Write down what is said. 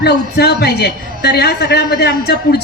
आपला उत्साह पाहिजे. तर ह्या सगळ्यामध्ये आमच्या पुढच्या.